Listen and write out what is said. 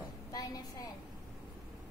ב-NFL.